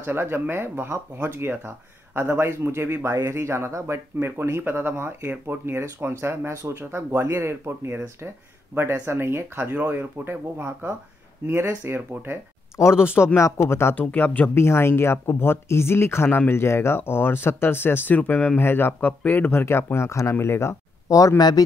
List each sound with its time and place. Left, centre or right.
0.0 s speech: right
13.0 s speech: left
13.9 s speech: left
14.5 s speech: left
19.5 s speech: left
21.1 s speech: left